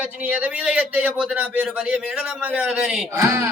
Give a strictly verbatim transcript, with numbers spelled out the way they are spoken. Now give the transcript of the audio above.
నీ ఎద మీద ఎత్తేయపోతే నా పేరు బలియ మేడలమ్మ కాదని.